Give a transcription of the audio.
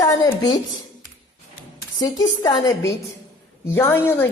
Tane bit, 8 tane bit yan yana.